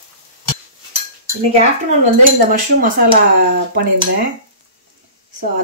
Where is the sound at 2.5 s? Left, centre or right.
Right.